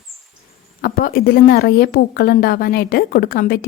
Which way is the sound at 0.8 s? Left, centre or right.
Left.